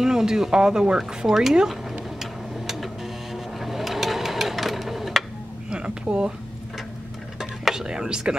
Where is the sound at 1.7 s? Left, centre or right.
Centre.